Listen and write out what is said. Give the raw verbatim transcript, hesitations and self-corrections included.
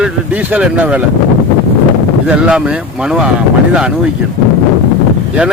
Litre diesel என்ன விலை? இது எல்லாமே மனு மனிதன் அனுபவிக்கணும். ஏன்னா.